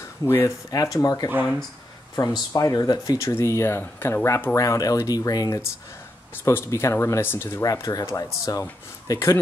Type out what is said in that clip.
With aftermarket ones from Spyder that feature the kind of wraparound LED ring that's supposed to be kind of reminiscent to the Raptor headlights. So they couldn't